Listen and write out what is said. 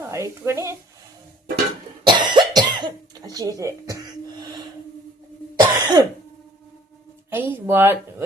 আর একটুখানি কাশিয়েছে। এই।